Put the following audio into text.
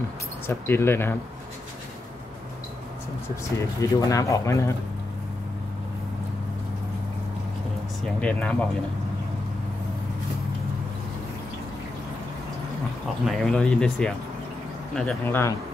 สปินเลยนะครับ 14 นาทีดูว่าน้ำออกไหมนะฮะ โอเคเสียงเดินน้ำออกอยู่นะ ออกไหนไม่รู้ได้ยินได้เสียง น่าจะข้างล่าง